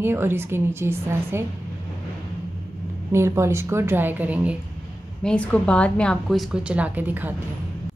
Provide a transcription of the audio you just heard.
और इसके नीचे इस तरह से नेल पॉलिश को ड्राई करेंगे। मैं इसको बाद में आपको इसको चला के दिखाती हूँ।